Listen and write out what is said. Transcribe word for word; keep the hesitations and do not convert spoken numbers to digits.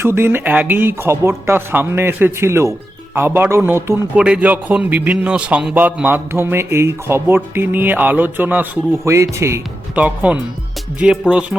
কিছুদিন আগেই খবরটা সামনে এসেছিল। আবারও নতুন করে যখন বিভিন্ন সংবাদ মাধ্যমে এই খবরটি নিয়ে আলোচনা শুরু হয়েছে, তখন যে প্রশ্ন।